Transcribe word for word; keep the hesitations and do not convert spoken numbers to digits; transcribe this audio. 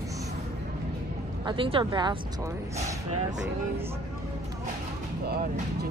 I think they're bath toys for the babies.